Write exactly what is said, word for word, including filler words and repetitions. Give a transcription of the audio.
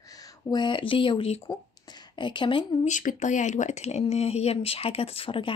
وليا وليكو. آه كمان مش بتضيع الوقت لأن هي مش حاجة تتفرجي.